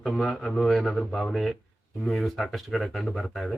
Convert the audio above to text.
ತಮ್ಮ ಅನ್ನೋ ಏನಾದರೂ ಭಾವನೆ ಇನ್ನೂ ಇದು ಸಾಕಷ್ಟು ಕಡೆ ಕಂಡು ಬರ್ತಾ ಇದೆ.